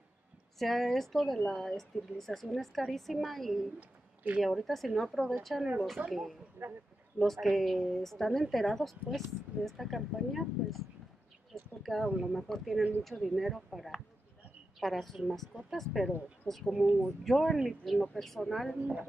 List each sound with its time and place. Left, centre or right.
0.6 s a woman's voice: centre
6.0 s speech: right
6.6 s speech: right
7.2 s a woman's voice: centre
11.8 s a woman's voice: centre
18.8 s speech: right